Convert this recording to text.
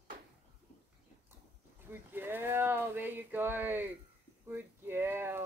Good girl, there you go. Good girl.